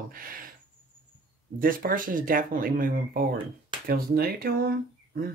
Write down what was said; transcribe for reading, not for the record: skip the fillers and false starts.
This person is definitely moving forward. Feels new to them.